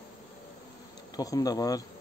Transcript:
Toxum da var.